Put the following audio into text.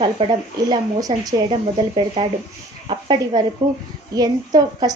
కలపడం, ఇలా మోసం చేయడం మొదలు పెడతాడు. అప్పటి వరకు ఎంతో కష్ట.